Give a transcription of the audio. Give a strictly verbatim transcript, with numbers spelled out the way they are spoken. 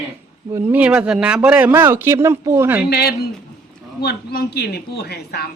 บุญมีวาสนาบ่ได้มาเอาคลิปน้ำปูหั่น ยังเด่นงวดเมื่อกี้นี่ปู่ให้สาม